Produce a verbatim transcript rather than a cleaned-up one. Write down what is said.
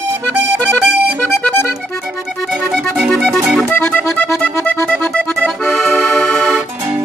(no speech)